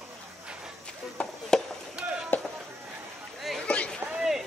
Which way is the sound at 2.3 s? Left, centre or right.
Left.